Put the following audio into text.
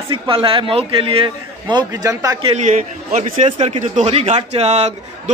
ऐतिहासिक पल है मऊ के लिए, मऊ की जनता के लिए, और विशेष करके जो दोहरीघाट।